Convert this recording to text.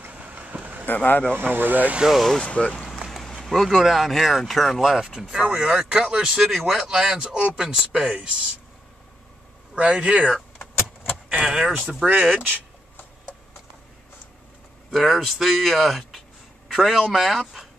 And I don't know where that goes, but we'll go down here and turn left and find. Here we are, Cutler City Wetlands Open Space. Right here. And there's the bridge. There's the trail map.